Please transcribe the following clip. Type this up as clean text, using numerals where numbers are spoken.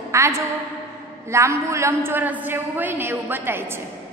આ જુઓ, લાંબુ લંબચોરસ જેવું હોય ને એવું બતાય છે.